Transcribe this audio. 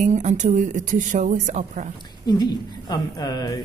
And to show his opera. Indeed.